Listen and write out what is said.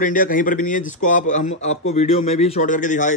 India कहीं पर भी नहीं है जिसको हम आपको वीडियो में भी शॉर्ट करके